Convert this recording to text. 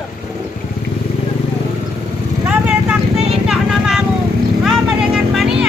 Mobil taksi indah namamu, sama dengan mania.